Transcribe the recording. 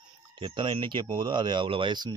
எத்தனை எண்ணிக்கை போகுதோ அது அவ்வளோ வயசுன்னு.